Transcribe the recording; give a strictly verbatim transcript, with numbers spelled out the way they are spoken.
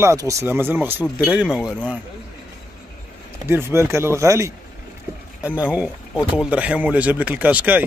لا تغسلها، مازال ما غسلوا الدراري ما والو. ها دير في بالك على الغالي انه auto ولد رحيم ولا جاب لك الكاشكاي.